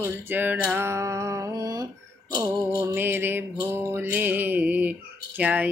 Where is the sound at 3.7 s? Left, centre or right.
Right.